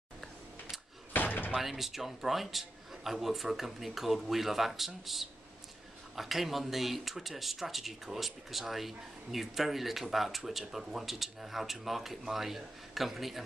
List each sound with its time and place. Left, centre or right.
1.1 s slam: left
1.5 s speech: centre